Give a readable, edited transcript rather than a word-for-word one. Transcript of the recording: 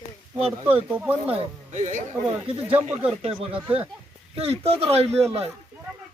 वाटतोय तो पण नाही. हे बघा किती जंप करतोय बघा. ते ते इथंच राहिलेलं आहे.